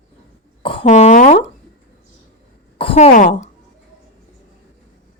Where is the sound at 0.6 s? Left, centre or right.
Left.